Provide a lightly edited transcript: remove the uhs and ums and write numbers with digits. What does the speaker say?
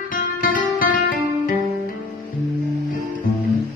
(no speech)